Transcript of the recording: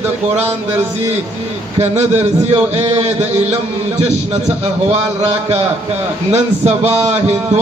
د قرآن درځي که نه درځي، او ای د علم جشنه څه احوال راکه. نن سبا.